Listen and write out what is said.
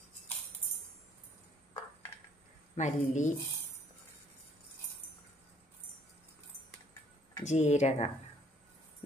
മല്ലി, ജീരകം.